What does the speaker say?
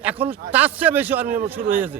এখন তার চেয়ে বেশি অনিয়ম শুরু হয়েছে।